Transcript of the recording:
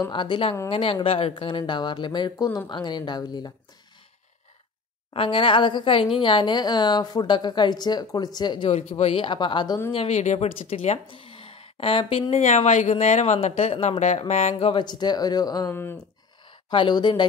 അതിലങ്ങനെ അങ്ങോട്ട് അഴുക്കങ്ങനെ ഉണ്ടാവാറില്ല, മെഴുക്കൊന്നും അങ്ങനെ ഉണ്ടാവില്ലല്ലോ. അങ്ങനെ അതൊക്കെ കഴിഞ്ഞ് ഞാൻ ഫുഡൊക്കെ കഴിച്ച് കുളിച്ച് ജോലിക്ക് പോയി. അപ്പോൾ അതൊന്നും ഞാൻ വീഡിയോ പിടിച്ചിട്ടില്ല. പിന്നെ ഞാൻ വൈകുന്നേരം വന്നിട്ട് നമ്മുടെ മാംഗോ വെച്ചിട്ട് ഒരു ഫലൂദ ഉണ്ടാക്കി.